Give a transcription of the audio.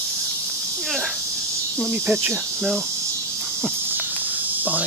Yeah. Let me pet you. No. Bye.